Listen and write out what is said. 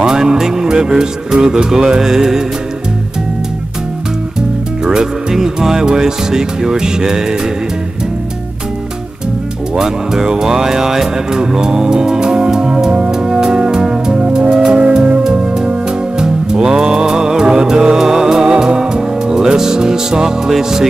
Winding rivers through the glade, drifting highways seek your shade. Wonder why I ever roam. Florida, listen softly, seek.